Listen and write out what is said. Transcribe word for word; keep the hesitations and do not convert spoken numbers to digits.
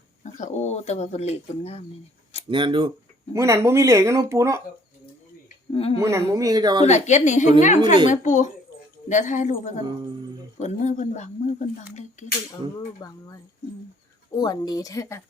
นะคะโอ้แต่ว่าเพิ่นเลขเพิ่นงามนี่ เนี่ยดูมื้อนั้นบ่มีเลขกันเนาะปู่เนาะ อืม มื้อนั้นบ่มีก็จะว่า คุณน่ะเก็ดนี่ให้งามคักไหมปู่เดี๋ยวถ่ายรูปไปก่อน อืม เพิ่นมือเพิ่นบังมือเพิ่นบังเลขเก็ด เอามือบังไว้ อืม อ้วนดีแท้